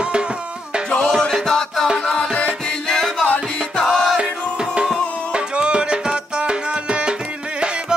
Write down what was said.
जोड़ दाता नाल दिल वाली तार नूं। जोड़ दाता नाल दिल।